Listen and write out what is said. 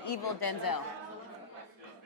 Evil Denzel.